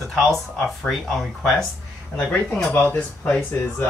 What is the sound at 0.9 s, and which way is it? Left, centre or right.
Speech, centre.